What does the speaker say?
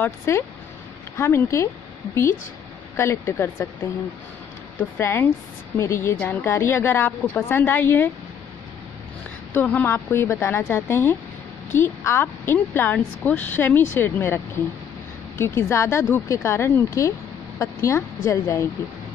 से हम इनके बीज कलेक्ट कर सकते हैं। तो फ्रेंड्स, मेरी ये जानकारी अगर आपको पसंद आई है तो हम आपको ये बताना चाहते हैं कि आप इन प्लांट्स को सेमी शेड में रखें, क्योंकि ज़्यादा धूप के कारण इनके पत्तियां जल जाएंगी।